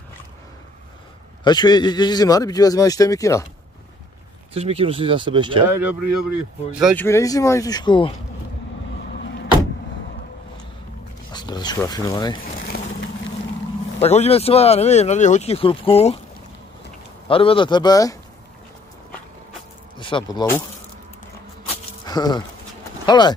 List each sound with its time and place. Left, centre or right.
1.4 s a man's voice: centre
4.6 s speech: right
6.7 s speech: centre
7.1 s a man's voice: centre
9.1 s a sound: left
11.3 s speech: centre
13.9 s speech: left
17.3 s a man's voice: left
20.0 s a man's voice: centre
22.0 s speech: centre